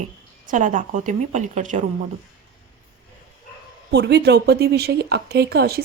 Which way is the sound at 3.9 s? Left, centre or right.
Right.